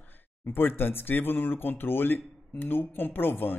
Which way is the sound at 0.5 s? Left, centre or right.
Left.